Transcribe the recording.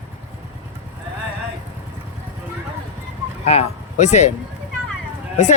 হ্যাঁ, হয়েছে হয়েছে।